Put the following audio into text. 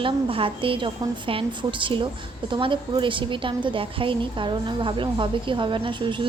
ভাতে যখন ফ্যান ফুটছিল, তো তোমাদের পুরো রেসিপিটা আমি তো দেখাইনি, কারণ আমি ভাবলাম হবে কি হবে না, শুধু শুধু।